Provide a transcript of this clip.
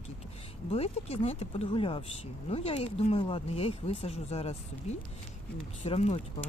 Скільки. Були такі, знаєте, подгулявші. Ну, я їх думаю, ладно, я їх висажу зараз собі. Все одно, типу,